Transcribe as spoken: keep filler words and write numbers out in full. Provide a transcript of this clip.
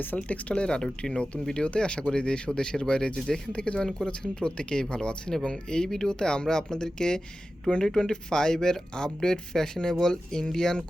ফয়সাল টেক্সটাইলের আরও একটি নতুন ভিডিওতে। আশা করি দেশ ও দেশের বাইরে যে যেখান থেকে জয়েন করেছেন প্রত্যেকেই ভালো আছেন। এবং এই ভিডিওতে আমরা আপনাদেরকে টোয়েন্টি টোয়েন্টি ফাইভের আপডেট ফ্যাশনেবল ইন্ডিয়ান।